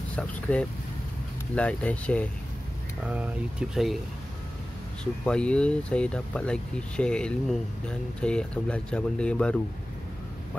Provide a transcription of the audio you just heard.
Subscribe, like dan share YouTube saya supaya saya dapat lagi share ilmu dan saya akan belajar benda yang baru.